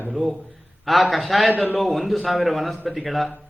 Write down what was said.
ಆ ಕಷಾಯದಲ್ಲೋ 1000 ವನಸ್ಪತಿಗಳ.